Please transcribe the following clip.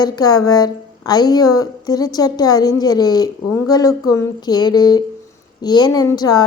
அதற்கு அவர், ஐயோ, திருச்சட்ட அறிஞரே, உங்களுக்கும் கேடு! ஏனென்றால்.